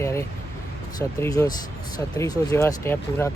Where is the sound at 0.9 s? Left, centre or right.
Centre.